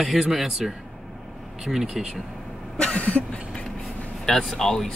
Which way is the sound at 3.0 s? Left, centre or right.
Left.